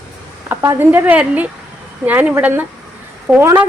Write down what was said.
അപ്പം അതിന്റെ പേരിൽ ഞാനിവിടെ നിന്ന് പോണ.